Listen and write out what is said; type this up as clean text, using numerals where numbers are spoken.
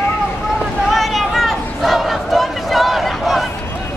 شوارع مصر.